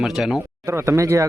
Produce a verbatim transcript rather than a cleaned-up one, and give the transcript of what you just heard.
મરચાનો. મિત્રો, તમે જે આ